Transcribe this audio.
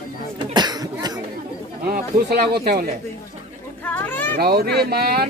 हाँ, खुश लागो थे बोले रौरी मान।